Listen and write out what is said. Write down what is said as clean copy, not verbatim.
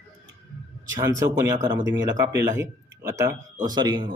छान चौकोनी आकारामध्ये मी याला कापलेलं आहे. आता सॉरी.